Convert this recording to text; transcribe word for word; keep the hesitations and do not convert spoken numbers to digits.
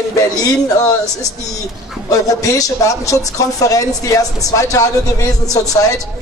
In Berlin. Es ist die Europäische Datenschutzkonferenz, die ersten zwei Tage gewesen zurzeit.